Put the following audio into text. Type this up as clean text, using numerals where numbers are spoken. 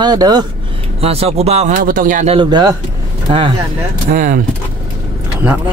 ເດີ ຊອກຜູ້ບ່າວໃຫ້ ບໍ່ຕ້ອງຢ້ານເດີລູກເດີ. ຢ້ານເດີ. ເນາະ.